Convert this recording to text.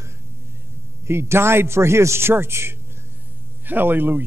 He died for His church. Hallelujah.